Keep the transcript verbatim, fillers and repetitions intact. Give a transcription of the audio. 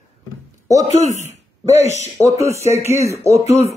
otuz beş, otuz sekiz, otuz.